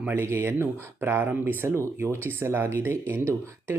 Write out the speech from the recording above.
ಮಳಿಗೆಯನ್ನು ಪ್ರಾರಂಭಿಸಲು ಯೋಜಿಸಲಾಗಿದೆ ಎಂದು.